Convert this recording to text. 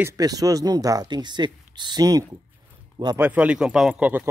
Três pessoas não dá, tem que ser 5. O rapaz foi ali comprar uma Coca.